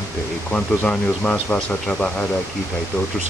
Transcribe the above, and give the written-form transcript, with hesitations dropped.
¿Y cuántos años más vas a trabajar aquí, Taita? ¿Otros